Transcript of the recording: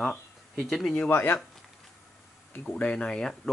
Đó, thì chính vì như vậy á, cái củ đề này á.